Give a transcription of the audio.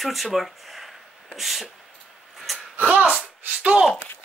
Toetsenbord. Gast, stop!